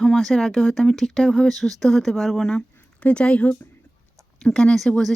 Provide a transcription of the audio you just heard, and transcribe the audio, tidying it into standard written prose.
মাসের আগে হয়তো আমি ঠিকঠাকভাবে সুস্থ হতে পারবো না। তো যাই হোক, এখানে এসে বসে।